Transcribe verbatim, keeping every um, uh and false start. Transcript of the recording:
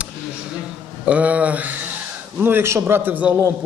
Е, ну, якщо брати взагалом.